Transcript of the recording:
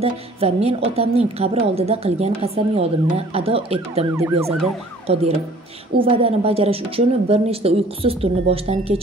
Va men otamning qabri oldida qilgan qasamyodimni ado etdim, deb yozadi Qodirov. U va'dani bajarish uchun bir nechta uyqusiz tunni boshdan.